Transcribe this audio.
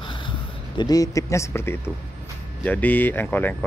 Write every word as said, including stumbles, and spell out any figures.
Jadi tipnya seperti itu. Jadi engkol-engkol.